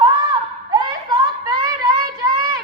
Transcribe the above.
Hesap verecek.